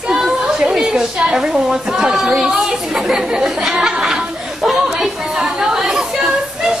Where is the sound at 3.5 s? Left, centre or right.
Centre.